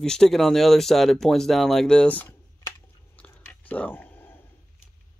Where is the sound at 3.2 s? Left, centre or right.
Left.